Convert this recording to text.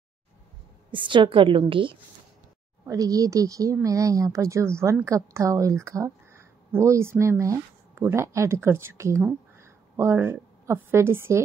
Stir कर लूँगी। और ये देखिए मेरा यहाँ पर जो 1 कप था ऑयल का वो इसमें मैं पूरा ऐड कर चुकी हूँ। और अब फिर इसे